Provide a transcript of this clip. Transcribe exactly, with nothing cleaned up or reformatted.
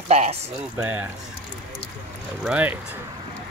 Bass. Little bass. All right.